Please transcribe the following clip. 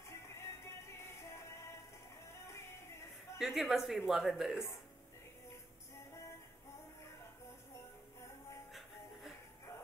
Yuki must be loving this.